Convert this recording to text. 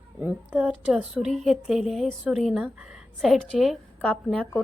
तर सुरी घेतलेली आहे, सुरीनं साईडचे कापण्या करून.